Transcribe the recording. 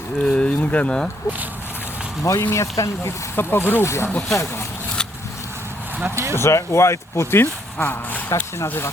Jungena. Moim jest ten, co pogrubia, poszerza. Że White Putin? A, tak się nazywa.